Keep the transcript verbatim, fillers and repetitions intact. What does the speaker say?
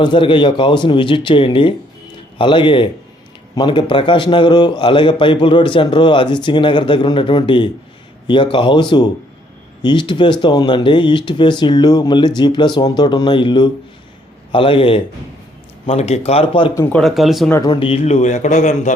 తప్పనిసరిగా ఈ యొక్క హౌస్ని విజిట్ చేయండి. అలాగే మనకి ప్రకాష్ నగరు, అలాగే పైపుల రోడ్ సెంటరు, అజిత్ సింగ్ నగర్ దగ్గర ఉన్నటువంటి ఈ యొక్క హౌసు ఈస్ట్ ఫేస్తో ఉందండి. ఈస్ట్ ఫేస్ ఇల్లు, మళ్ళీ G plus one తోటి ఉన్న ఇల్లు, అలాగే మనకి కార్ పార్కింగ్ కూడా కలిసి ఉన్నటువంటి ఇల్లు ఎక్కడో కానీ.